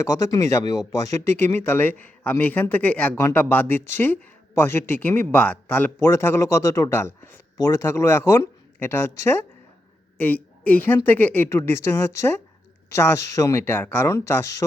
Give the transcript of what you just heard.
কত কিমি যাবে ও? 65 কিমি। তাহলে আমি এখান থেকে 1 ঘন্টা বাদ দিচ্ছি, 65 কিমি বাদ। তাহলে পড়ে থাকলো কত টোটাল? পড়ে থাকলো এখন এটা হচ্ছে এইখান থেকে এইটু ডিস্টেন্স হচ্ছে 400 মিটার, কারণ 400।